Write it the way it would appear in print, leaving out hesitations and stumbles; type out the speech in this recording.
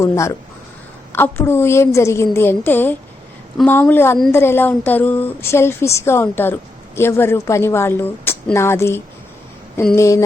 ఉన్నారు. అప్పుడు ఏం జరిగింది అంటే, మామూలుగా అందరు ఎలా ఉంటారు, సెల్ఫిష్గా ఉంటారు. ఎవరు పని వాళ్ళు, నాది, నేను.